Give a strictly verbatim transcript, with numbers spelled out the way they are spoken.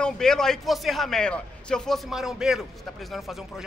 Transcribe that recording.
Marombeiro, aí que você ramela. Se eu fosse marombeiro, você tá precisando fazer um projeto.